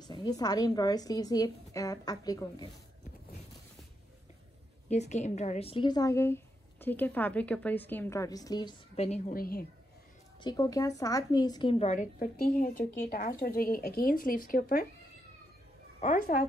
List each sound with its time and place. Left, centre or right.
0.0 s a woman's voice: centre
4.8 s a woman's voice: left
10.4 s a woman's voice: centre; by 14.9 s left
16.0 s a woman's voice: left